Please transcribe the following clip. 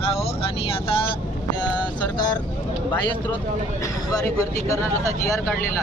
आहो आणि आता सरकार बाह्यस्रोतद्वारे भरती करणार असा GR काढलेला.